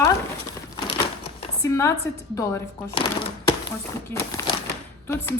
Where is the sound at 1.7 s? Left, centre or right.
Centre.